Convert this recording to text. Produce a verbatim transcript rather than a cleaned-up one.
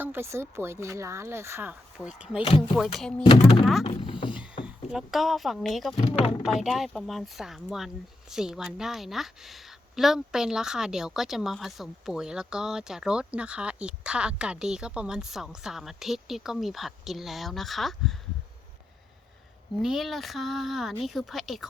ต้องไปซื้อปุ๋ยในร้านเลยค่ะ ปุ๋ยหมายถึงปุ๋ยเคมีนะคะ แล้วก็ฝั่งนี้ก็เพิ่งลงไปได้ประมาณ สาม วัน สี่ วันได้นะ เริ่มเป็นแล้วค่ะ เดี๋ยวก็จะมาผสมปุ๋ยแล้วก็จะรดนะคะ อีกถ้าอากาศดีก็ประมาณ สองสาม อาทิตย์นี่ก็มีผักกินแล้วนะคะ นี่แหละค่ะ นี่คือพระเอก